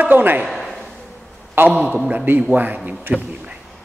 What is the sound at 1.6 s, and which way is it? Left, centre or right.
Speech, right.